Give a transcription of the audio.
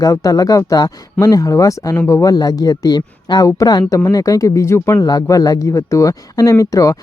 લગાવતા લગાવતા મને હળવાશ અનુભવવા લાગી હતી. આ ઉપરાંત મને કંઈક બીજું પણ લાગવા લાગ્યું હતું. અને મિત્રો.